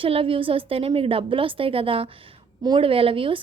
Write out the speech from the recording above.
Views వస్తేనే మీకు డబ్బులు వస్తాయి కదా. 3000 వ్యూస్.